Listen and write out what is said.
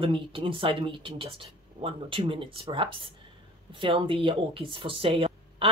The meeting, inside the meeting, just 1 or 2 minutes perhaps. Film the orchids for sale.